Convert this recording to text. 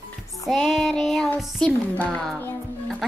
Sereal Simba. Apa?